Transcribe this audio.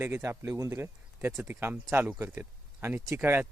लगेच आपले उंदरं त्याचं ते काम चालू करतात आणि चिकाळ्यात.